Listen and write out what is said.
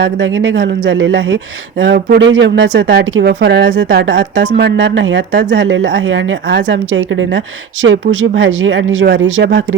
दागदागिने घालून झालेलं आहे. पुढे जेवणाचं ताट किंवा फराळाचं ताट आत्ताच मांडणार नाही, आत्ताच झालेलं आहे. आणि आज आमच्या इकडे ना शेपूची भाजी आणि ज्वारीच्या भाकरी.